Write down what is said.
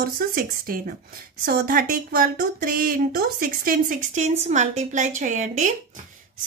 16. So that equal to 3 into 16 16s multiply చేయండి.